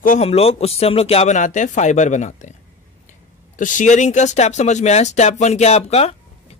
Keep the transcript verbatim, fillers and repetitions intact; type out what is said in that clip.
को हम लोग उससे हम लोग क्या बनाते हैं, फाइबर बनाते हैं। तो शियरिंग का स्टेप समझ में आया। स्टेप वन क्या है आपका?